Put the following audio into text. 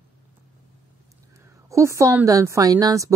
Who formed and financed